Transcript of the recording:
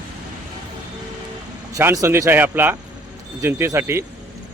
छान संदेश आहे आपला जनतेसाठी.